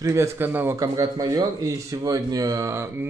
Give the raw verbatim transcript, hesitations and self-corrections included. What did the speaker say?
Привет с канала Камрад Майор, и сегодня